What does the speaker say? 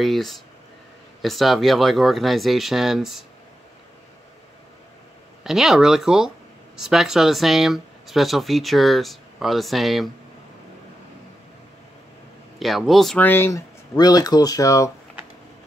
And stuff. You have like organizations. And yeah, really cool. Specs are the same. Special features are the same. Yeah, Wolverine, really cool show.